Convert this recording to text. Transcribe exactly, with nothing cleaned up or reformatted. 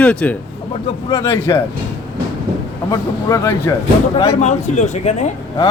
হয়েছে? আমার তো পুরাটাই শেষ, আমার তো পুরাটাই শেষ। কত টাকার মাল ছিল সেখানে? হ্যাঁ।